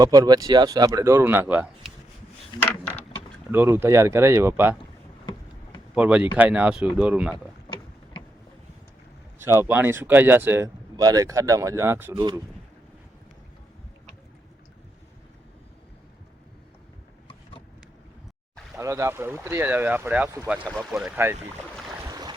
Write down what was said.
બપોર પછી આવશે આપણે દોરું નાખવા. દોરું તૈયાર કરે છે પપ્પા. બપોર પછી ખાઈને આવશું દોરું નાખવા. સાવ પાણી સુકાઈ જશે, બારે ખાડામાં જ નાખશું દોરું. હાલો તો આપણે ઉતરીએ જ હવે, આપણે આવશું પાછા બપોરે ખાઈ પી.